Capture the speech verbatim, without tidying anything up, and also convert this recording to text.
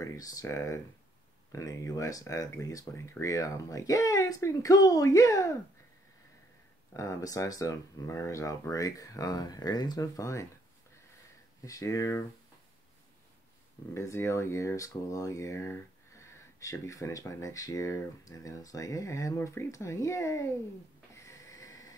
Pretty sad in the U S at least, but in Korea, I'm like, yeah, it's been cool, yeah. Uh, besides the MERS outbreak, uh, everything's been fine. This year, busy all year, school all year. Should be finished by next year. And then it's like, hey, I had more free time, yay!